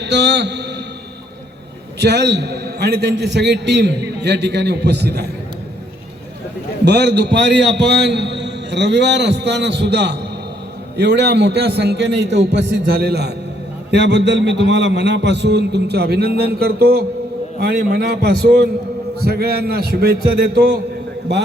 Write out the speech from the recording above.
चहल आणि त्यांची सगळी टीम या ठिकाणी उपस्थित आहे. भर दुपारी आपण रविवार असताना सुद्धा एवढ्या मोठ्या संख्येने इथं उपस्थित झालेला आहात, त्याबद्दल मी तुम्हाला मनापासून तुमचं अभिनंदन करतो आणि मनापासून सगळ्यांना शुभेच्छा देतो.